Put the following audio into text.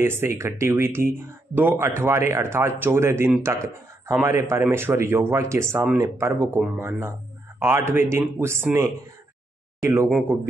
देश से इकट्ठी हुई थी। 2 अठवारे अर्थात 14 दिन तक हमारे परमेश्वर यहोवा के सामने पर्व को माना। 8वें दिन उसने के लोगों को।